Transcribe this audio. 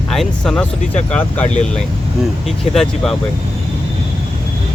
ऐन सणासुदीच्या काळात काढलेलं नाही. ही खेदाची बाब आहे.